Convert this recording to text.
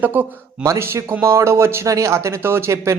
మనుష్య కుమారుడు వచ్చునని అతనితో చెప్పెను.